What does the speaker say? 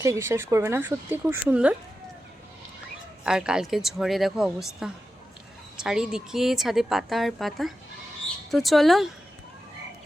বিশ্বাস করবে না, সত্যি খুব সুন্দর। আর কালকে ঝড়ে দেখো অবস্থা, চারিদিকে ছাদে পাতা আর পাতা। তো চলো।